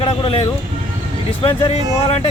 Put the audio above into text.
కూడా లేదు. ఈ డిస్పెన్సరీ పోవాలంటే.